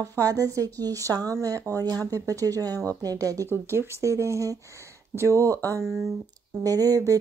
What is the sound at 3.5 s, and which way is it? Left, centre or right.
Speech, right.